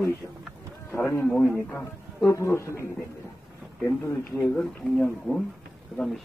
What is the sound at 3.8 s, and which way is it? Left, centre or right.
Speech, left.